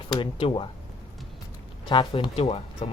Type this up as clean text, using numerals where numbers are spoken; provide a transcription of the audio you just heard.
ฟื้นจั่ว ชาร์จฟื้นจั่วสม